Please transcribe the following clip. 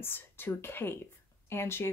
To a cave, and she